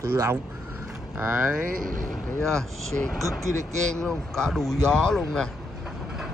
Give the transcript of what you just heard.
Tự động. Đấy, thấy chưa? Xe cực kỳ đẹp keng luôn, có đùi gió luôn nè.